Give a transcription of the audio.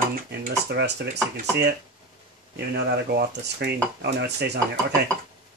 And list the rest of it so you can see it. Even though that'll go off the screen. Oh no, it stays on here. Okay.